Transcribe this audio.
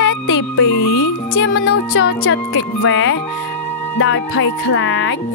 ទី2ជាមនុស្សចូលចិត្តគេចវេះដោយភ័យខ្លាច។